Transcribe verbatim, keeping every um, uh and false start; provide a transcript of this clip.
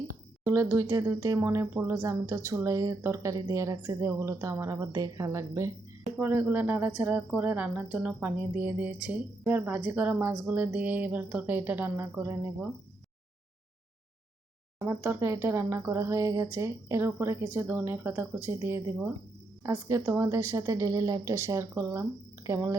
এগুলো ধুইতে ধুইতে মনে পড়লো যে আমি তো চুলায় তরকারি দিয়ে রাখছি, যে ওগুলো তো আমার আবার দেখা লাগবে। এরপর এগুলো নাড়াচাড়া করে রান্নার জন্য পানি দিয়ে দিয়েছি। এবার ভাজি করা মাছগুলো দিয়ে এবার তরকারিটা রান্না করে নেব। আমার তরকারিটা রান্না করা হয়ে গেছে। এর উপরে কিছু ধনে পাতা কুচি দিয়ে দিব। আজকে তোমাদের সাথে ডেলি লাইফটা শেয়ার করলাম, কেমন?